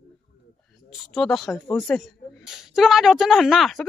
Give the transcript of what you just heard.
做的很丰盛。这个辣椒真的很辣，这个。